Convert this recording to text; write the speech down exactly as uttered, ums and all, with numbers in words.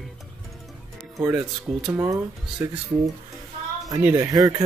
Record at school tomorrow. Sick as fool. I need a haircut.